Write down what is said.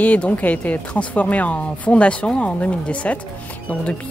Et donc a été transformée en fondation en 2017. Donc depuis